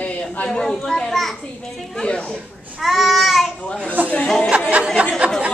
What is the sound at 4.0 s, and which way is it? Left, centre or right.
Speech, right.